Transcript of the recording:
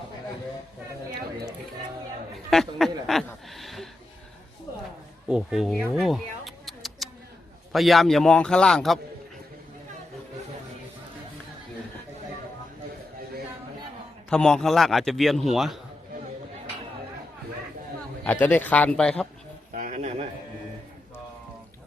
ตรงนี้แหละ โอ้โห พยายามอย่ามองข้างล่างครับ ถ้ามองข้างล่างอาจจะเวียนหัว อาจจะได้คานไปครับ ตาหันหน้ามา